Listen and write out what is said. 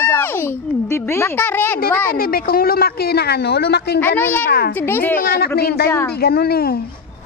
Dibi. Baka red one. Hindi, depende be, kung lumaki na ano, lumaking ganun Ano yan? ba. Hindi, mga anak na Inday, hindi ganun eh.